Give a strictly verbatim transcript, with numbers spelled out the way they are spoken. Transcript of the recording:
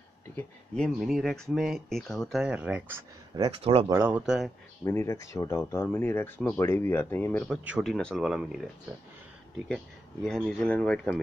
ठीक है, ये मिनी रेक्स में एक होता है रेक्स, रेक्स थोड़ा बड़ा होता है, मिनी रेक्स छोटा होता है, और मिनी रेक्स में बड़े भी आते हैं। ये मेरे पास छोटी नस्ल वाला मिनी रेक्स है। ठीक है, यह है New Zealand white का।